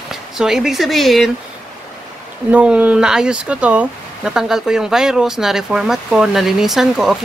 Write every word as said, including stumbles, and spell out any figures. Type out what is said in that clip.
So, ibig sabihin, nung naayos ko to, natanggal ko yung virus, na-reformat ko, nalinisan ko, okay.